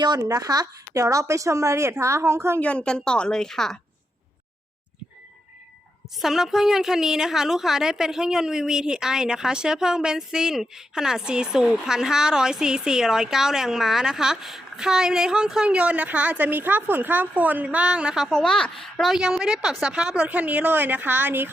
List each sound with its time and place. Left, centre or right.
0.3 s a woman's voice: right
2.6 s a woman's voice: left
6.1 s a woman's voice: centre
18.3 s a woman's voice: centre
19.1 s a woman's voice: centre; by 21.5 s right